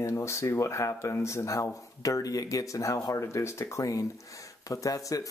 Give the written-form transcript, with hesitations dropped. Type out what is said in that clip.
And we'll see what happens and how dirty it gets and how hard it is to clean. But that's it.